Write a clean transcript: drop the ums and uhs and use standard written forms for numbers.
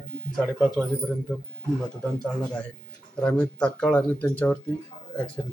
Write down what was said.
5:30 वाजेपर्यंत मतदान चालणार आहे, तर आम्ही तात्काळ त्यांच्यावरती ॲक्शन.